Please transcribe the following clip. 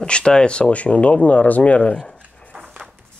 Читается очень удобно, размеры